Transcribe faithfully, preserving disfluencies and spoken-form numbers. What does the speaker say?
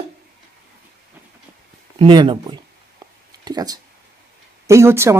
নিরানব্বই। ঠিক আছে, এই হচ্ছে।